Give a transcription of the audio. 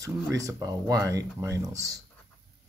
2 raised to the power y minus.